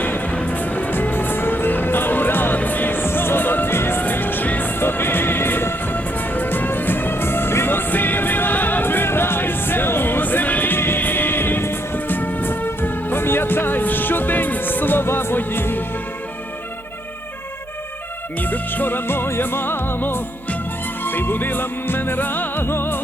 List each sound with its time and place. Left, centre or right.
0.0 s music: left
18.3 s music: left